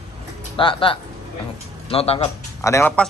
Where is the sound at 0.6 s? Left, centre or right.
Centre.